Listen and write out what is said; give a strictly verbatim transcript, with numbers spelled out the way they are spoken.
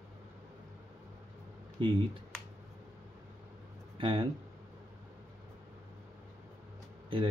Heat and.